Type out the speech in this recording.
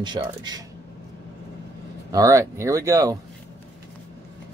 Charge. All right, here we go.